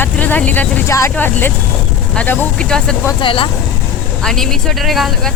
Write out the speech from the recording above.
रात्र झाली, रात्रीचे 8 वाजलेत. आता बघू किती वाजता पोचायला. आणि मी स्वेटर घाल.